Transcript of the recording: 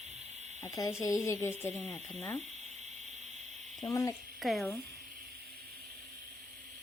Arkadaşlar, iyice göstereyim yakından. Şimdi bunu kayalım.